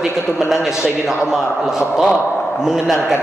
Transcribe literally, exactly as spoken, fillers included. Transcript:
Ketika itu menangis Sayyidina Umar Al-Khattab mengenangkan.